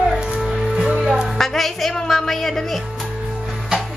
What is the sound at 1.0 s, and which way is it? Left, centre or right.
Music, centre.